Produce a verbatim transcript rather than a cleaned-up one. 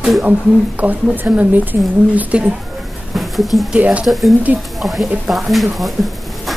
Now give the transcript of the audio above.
Om hun godt må tage mig med til juleudstilling, fordi det er så yndigt at have et barn ved hånden.